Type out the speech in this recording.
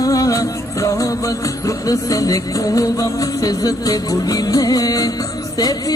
Пробвах друг да се лекувам, се за те боли ме. С теб.